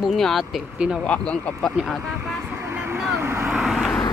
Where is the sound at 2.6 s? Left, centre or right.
Right.